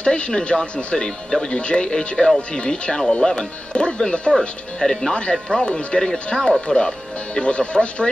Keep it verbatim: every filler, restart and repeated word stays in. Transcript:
Station in Johnson City, W J H L T V Channel eleven, would have been the first had it not had problems getting its tower put up. It was a frustrating